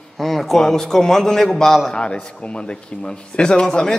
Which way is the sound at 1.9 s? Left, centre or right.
Left.